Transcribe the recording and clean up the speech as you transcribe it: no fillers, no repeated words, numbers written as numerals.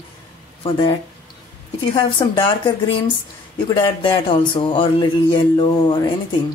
for that. If you have some darker greens, you could add that also, or a little yellow or anything.